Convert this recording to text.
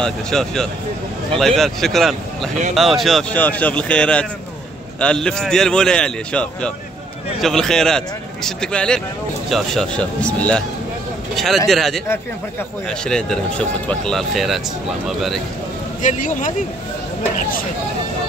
شوف شوف، الله يبارك، شكرا. شوف شوف شوف الخيرات، اللفت ديال مولاي علي. شوف شوف شوف الخيرات، شدك ما عليك. شوف شوف شوف، بسم الله. شحال دير هذه؟ 2000 فرك أخويا. 20 درهم. شوفوا تبارك الله الخيرات، اللهم بارك. ديال اليوم هذه.